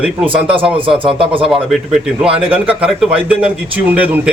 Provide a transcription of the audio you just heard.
ఇప్పుడు సంతాప సభ ఆడ పెట్టిండ్రు. ఆయన కనుక కరెక్ట్ వైద్యం కనుక ఇచ్చి ఉండేది ఉంటే.